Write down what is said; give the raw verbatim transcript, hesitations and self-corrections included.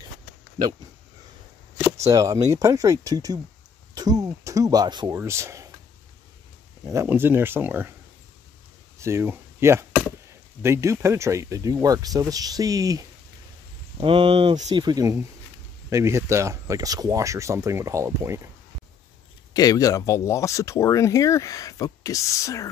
Nope. So, I mean, you penetrate two, two, two, two by fours. And that one's in there somewhere. So, yeah, they do penetrate. They do work. So let's see. Uh, let's see if we can maybe hit the, like a squash or something with a hollow point. Okay, we got a Velocitor in here. Focus.